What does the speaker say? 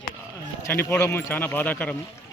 చనిపోవడము చాలా బాధాకరం.